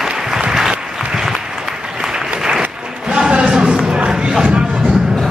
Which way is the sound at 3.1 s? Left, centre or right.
Right.